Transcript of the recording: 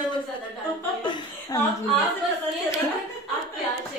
नमक ज्यादा डालती है। आप बस ये देखें, आप प्याज।